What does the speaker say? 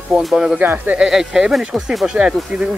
Pontban meg a gázt egy helyben, és akkor szép lassan el tudsz indulni.